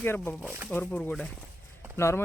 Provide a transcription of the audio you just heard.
यार बाबा, भरपूर गोड आहे. नॉर्मल.